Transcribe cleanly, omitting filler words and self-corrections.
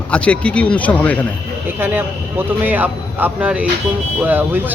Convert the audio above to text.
আজকে কি কি অনুষ্ঠান হবে এখানে? এখানে প্রথমে আপনার এইরকম হুইল।